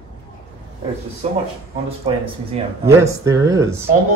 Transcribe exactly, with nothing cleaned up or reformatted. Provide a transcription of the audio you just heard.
There's just so much on display in this museum. Yes, there is. Almost.